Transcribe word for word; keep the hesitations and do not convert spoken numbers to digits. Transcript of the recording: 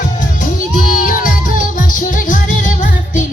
তুমি দিও না গো বাসর ঘরের বাতি।